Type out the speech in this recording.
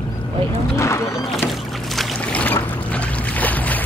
Waiting on you to get the message.